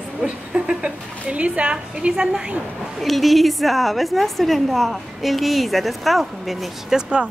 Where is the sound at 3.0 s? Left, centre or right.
Centre.